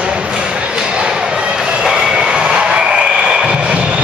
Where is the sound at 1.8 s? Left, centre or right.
Centre.